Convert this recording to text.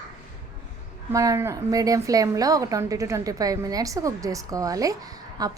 మనం మీడియం ఫ్లేమ్లో ఒక 20 to 25 minutes cook చేసుకోవాలి.